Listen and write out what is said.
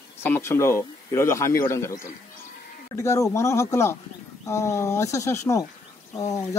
సమక్షంలో ఈరోజు హామీ ఇవ్వడం జరుగుతుంది. రెడ్డి గారు మానవ హక్కుల అసోసియేషన్.